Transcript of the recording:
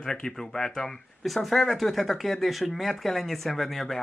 Kipróbáltam. Viszont felvetődhet a kérdés, hogy miért kell ennyit szenvedni a